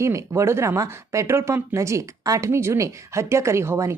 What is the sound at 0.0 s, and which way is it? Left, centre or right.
Speech, right.